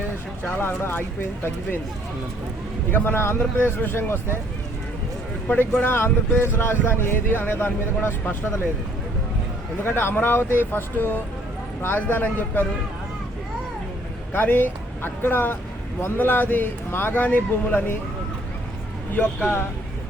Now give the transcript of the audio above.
చాలా కూడా ఆగిపోయింది, తగ్గిపోయింది. ఇక మన ఆంధ్రప్రదేశ్ విషయంకి వస్తే ఇప్పటికి కూడా ఆంధ్రప్రదేశ్ రాజధాని ఏది అనే దాని మీద కూడా స్పష్టత లేదు. ఎందుకంటే అమరావతి ఫస్ట్ రాజధాని అని చెప్పారు, కానీ అక్కడ వందలాది మాగాణి భూములని ఈ యొక్క